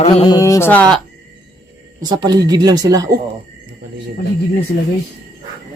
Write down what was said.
Parang sa paligid lang sila. Oh, Oo, napaligid. Paligid lang sila, guys.